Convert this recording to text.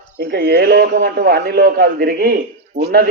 ఇంకా ఏ లోకం అంటూ అన్ని లోకాలు తిరిగి ఉన్నది.